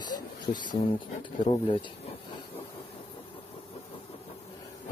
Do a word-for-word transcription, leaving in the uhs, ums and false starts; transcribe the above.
Щось вони тут таке роблять.